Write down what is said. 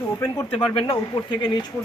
Open করতে পারবেন না, উপর থেকে নিচ।